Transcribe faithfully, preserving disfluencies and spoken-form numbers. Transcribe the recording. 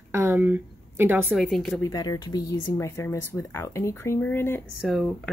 Um, and also I think it'll be better to be using my thermos without any creamer in it. So I